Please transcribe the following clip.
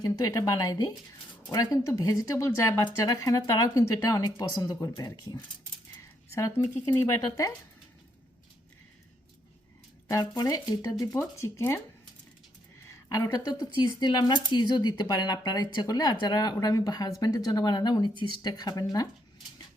কিন্তু এটা বানাই দিই। ওরা কিন্তু ভেজিটেবল যা বাচ্চারা খায় না, তারাও কিন্তু এটা অনেক পছন্দ করবে আর কি। সারা, তুমি কী কী নিবা এটাতে? তারপরে এটা দিব চিকেন, আর ওটাতে তো চিজ দিলাম না, চিজও দিতে পারেন আপনারা ইচ্ছা করলে। আর যারা ওটা আমি হাজব্যান্ডের জন্য বানালাম, উনি চিজটা খাবেন না।